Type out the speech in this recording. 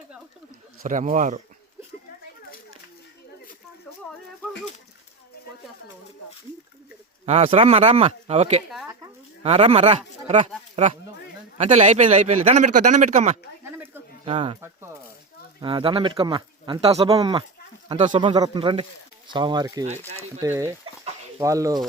సరే అమ్మవారు. రమ్మ రమ్మ. ఓకే. రమ్మ, రా రా రా. అంతేలే, అయిపోయింది అయిపోయింది. దండం పెట్టుకో, దండం పెట్టుకోమ్మా. దండం పెట్టుకోమ్మా. అంతా శుభం అమ్మా, అంతా శుభం జరుగుతుంది. రండి స్వామివారికి. అంటే వాళ్ళు.